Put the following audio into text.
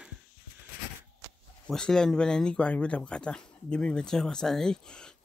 Voici la nouvelle année qui va arriver dans le printemps. 2021 va s'en aller.